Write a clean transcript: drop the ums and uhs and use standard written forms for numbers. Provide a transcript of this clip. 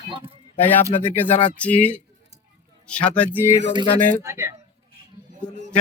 তাই আপনাদেরকে জানাচ্ছি 27 রমজানের।